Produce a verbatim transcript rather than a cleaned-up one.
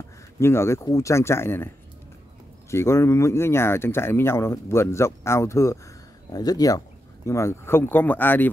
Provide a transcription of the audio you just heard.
Nhưng ở cái khu trang trại này này, chỉ có những cái nhà ở trang trại với nhau thôi, vườn rộng ao thưa rất nhiều, nhưng mà không có một ai đi.